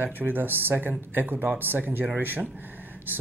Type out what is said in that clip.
Actually the second Echo Dot second generation.